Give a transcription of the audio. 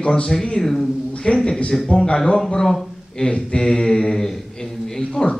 Conseguir gente que se ponga al hombro el corte.